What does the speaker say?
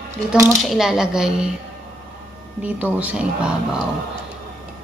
Dito mo siya ilalagay dito sa ibabaw.